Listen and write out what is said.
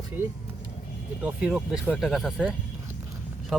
Toffee, টফিরও বেশ কয়েকটা গাছ আছে। সব।